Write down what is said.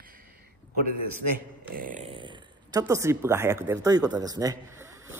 これでですね、ちょっとスリップが早く出るということですね。